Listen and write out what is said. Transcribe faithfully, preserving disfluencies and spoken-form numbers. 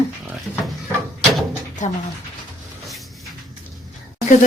Tamam.